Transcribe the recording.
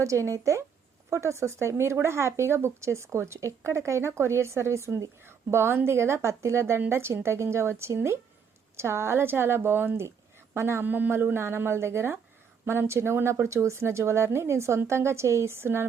Join అయితే photos వస్తాయి. మీరు కూడా హ్యాపీగా బుక్ చేసుకోవచ్చు. ఎక్కడికైనా కొరియర్ సర్వీస్ ఉంది. బాగుంది కదా, పత్తిల దండ చింతగింజ వచ్చింది. చాలా చాలా బాగుంది. మన అమ్మమ్మలు నానమ్మల దగ్గర మనం చిన్నగా ఉన్నప్పుడు చూసిన జ్యువెలర్ని నేను సొంతంగా చేయిస్తున్నాను.